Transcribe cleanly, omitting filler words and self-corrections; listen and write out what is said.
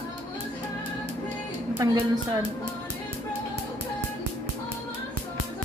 Natanggal na sa ano ko.